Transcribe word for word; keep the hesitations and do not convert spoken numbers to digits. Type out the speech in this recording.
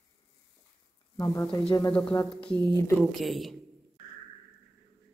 Dobra, to idziemy do klatki drugiej.